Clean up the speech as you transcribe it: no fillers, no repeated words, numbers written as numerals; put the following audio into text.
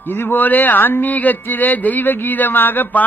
இதுபோலே ஆன்மீகத்திலே தெய்வ கீதமாக.